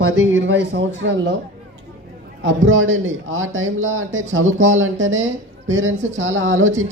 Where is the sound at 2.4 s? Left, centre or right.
Right.